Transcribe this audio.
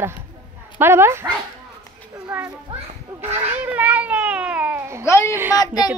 मारा मारा। गोली मार।